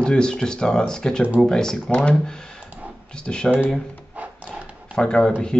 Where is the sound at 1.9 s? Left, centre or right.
Left.